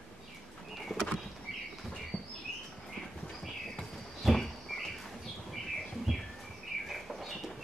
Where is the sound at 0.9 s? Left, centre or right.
Centre.